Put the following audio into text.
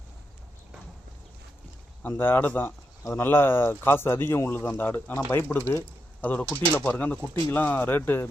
அந்த ஆடு தான். அது நல்லா காசு அதிகம் உள்ளது அந்த ஆடு. ஆனால் பயப்படுது. அதோட குட்டியில் பாருங்கள், அந்த குட்டிங்கெலாம் ரேட்டு.